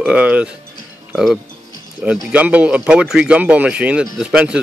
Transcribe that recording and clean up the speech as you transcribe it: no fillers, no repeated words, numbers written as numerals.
A poetry gumball machine that dispenses